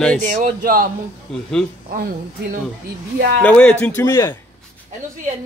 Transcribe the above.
Nice. Deɛ ɛwɔ dwa mu. Ɔho nti no biribiara. Na wei yɛ tuntum yɛ. Ɛno nso yɛ.